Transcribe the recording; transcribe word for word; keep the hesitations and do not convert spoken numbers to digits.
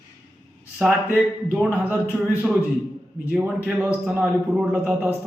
सात एक दोन हजार चोवीस रोजी मी जेवण केलं असताना अलीपूर रोडला जात असताना.